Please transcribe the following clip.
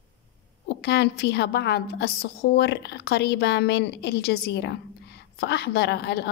وكان فيها بعض الصخور قريبة من الجزيرة، فأحضر.